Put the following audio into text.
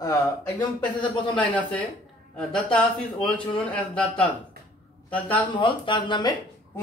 একদম প্যাসেজের প্রথম লাইন আছে, "The Taj is also known as the Taj." তাহলে তাজমহল তাজ নামে।